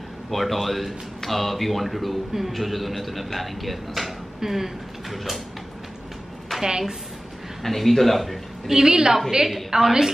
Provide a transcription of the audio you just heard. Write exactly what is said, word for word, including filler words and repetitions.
What all uh, we wanted to do. Hmm. जो जो तूने तूने प्लानिंग किया इतना सारा. Hmm. Good job. Thanks. And Evie तो loved it. Evie loved it. Honestly.